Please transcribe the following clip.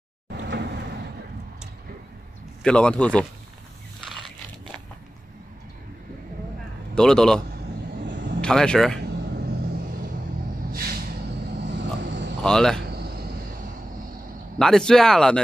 别老往头走。走了走了，敞开身。好嘞，哪里转了那？